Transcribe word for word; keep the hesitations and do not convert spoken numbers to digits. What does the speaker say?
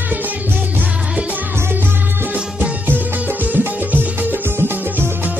(no speech)